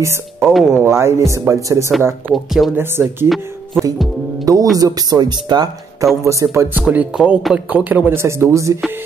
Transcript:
Online, você pode selecionar qualquer uma dessas aqui. Tem 12 opções, tá? Então você pode escolher qualquer uma dessas 12.